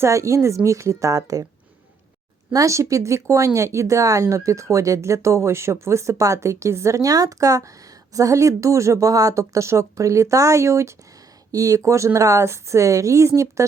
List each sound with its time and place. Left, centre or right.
0.0 s speech: right
2.5 s speech: right